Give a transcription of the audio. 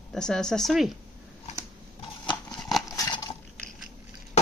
That's an accessory.